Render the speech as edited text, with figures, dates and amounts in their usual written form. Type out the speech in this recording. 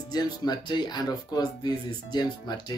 James Matei, and of course this is James Matei.